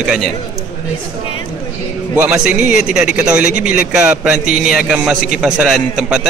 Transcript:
Menggunakannya. Buat masa ini, ia tidak diketahui lagi bilakah peranti ini akan memasuki pasaran tempatan.